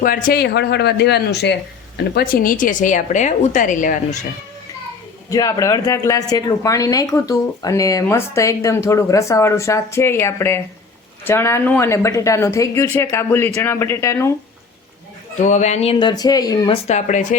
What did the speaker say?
વાર છે એ હળહળવા દેવાનું છે અને પછી નીચે છે એ આપણે ઉતારી લેવાનું છે. જો આપણે અડધા ગ્લાસ જેટલું પાણી નાખ્યું હતું અને મસ્ત એકદમ થોડુંક રસાવાળું શાક છે એ આપણે ચણાનું અને બટેટાનું થઈ ગયું છે, કાબુલી ચણા બટેટાનું. તો હવે આની અંદર છે એ મસ્ત આપણે છે.